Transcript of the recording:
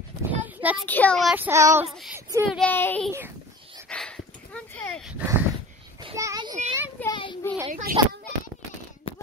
Let's kill ourselves today. Hunter.